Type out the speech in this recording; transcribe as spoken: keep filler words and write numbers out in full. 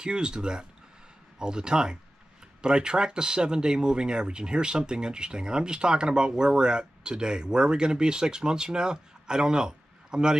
Accused of that all the time. But I track the seven-day moving average, and here's something interesting. And I'm just talking about where we're at today. Where are we gonna be six months from now? I don't know. I'm not